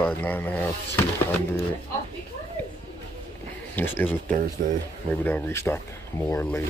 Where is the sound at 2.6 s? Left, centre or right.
Centre.